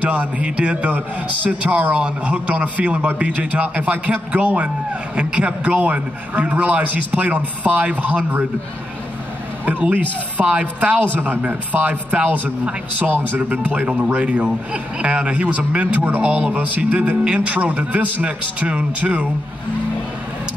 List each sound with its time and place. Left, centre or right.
0.0 s speech: right
0.6 s a man's voice: right
9.7 s speech: right
10.4 s a man's voice: right
11.1 s speech: right
13.0 s speech: right
13.4 s a man's voice: right
15.9 s speech: right
16.2 s speech: right
16.5 s speech: right
17.2 s a man's voice: right